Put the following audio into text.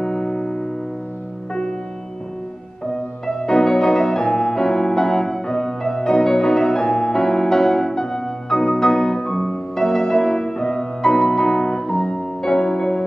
(no speech)